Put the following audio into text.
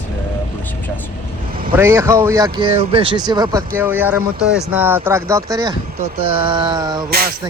Ближчим часом. Приїхав, як і в більшості випадків, я ремонтуюсь на Truck Doctor і. Тут власник.